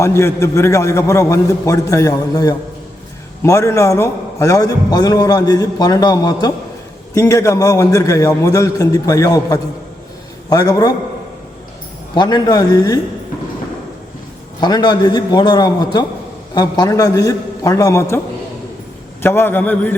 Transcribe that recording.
வாந்தி எடுத்த பிறகு அதுக்கப்புறம் வந்து படுத்தேன் ஐயா. வந்த ஐயா மறுநாளும், அதாவது 11ஆம் தேதி 12ஆம் மாதம் திங்கக்கிழமை வந்திருக்கேன் ஐயா. முதல் சந்திப்பு ஐயாவை பார்த்து. அதுக்கப்புறம் 12ஆம் தேதி 11ஆம் மாதம், 12ஆம் தேதி 12ஆம் மாதம் செவ்வாய்க்கிழமை வீடு.